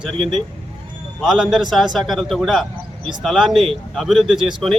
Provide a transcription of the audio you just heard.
జరిగింది. వాళ్ళందరి సహాయ సహకారాలతో కూడా ఈ స్థలాన్ని అభివృద్ధి చేసుకొని.